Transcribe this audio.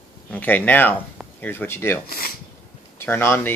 Okay, now here's what you do. Turn on the